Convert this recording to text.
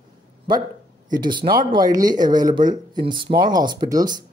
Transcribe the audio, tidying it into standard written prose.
But it is not widely available in small hospitals.